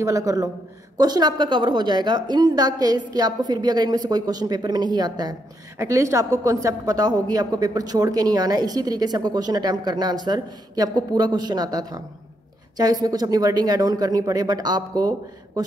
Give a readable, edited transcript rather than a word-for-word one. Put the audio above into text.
वाला कर लो, क्वेश्चन आपका कवर हो जाएगा। In the case कि आपको फिर भी अगर इनमें से कोई क्वेश्चन पेपर में नहीं आता है, एटलीस्ट आपको कॉन्सेप्ट पता होगी, आपको पेपर छोड़ के नहीं आना है। इसी तरीके से आपको क्वेश्चन अटैम्प्ट करना आंसर कि आपको पूरा क्वेश्चन आता था, चाहे इसमें कुछ अपनी wording add on करनी पड़े, बट आपको।